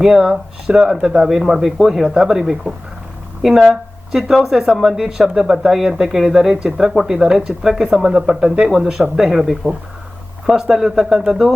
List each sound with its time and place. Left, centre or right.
0.0 s speech: centre